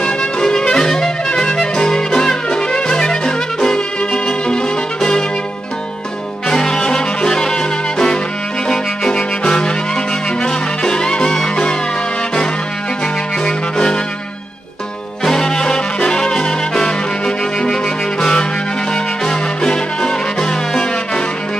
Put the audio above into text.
(no speech)